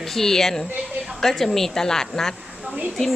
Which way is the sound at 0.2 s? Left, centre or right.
Centre.